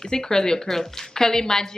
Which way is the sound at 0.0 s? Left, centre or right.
Centre.